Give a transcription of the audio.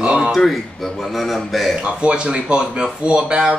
Only three, but well, none of them bad. Unfortunately, supposed to be four battles.